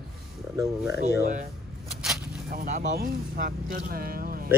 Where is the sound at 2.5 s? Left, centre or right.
Right.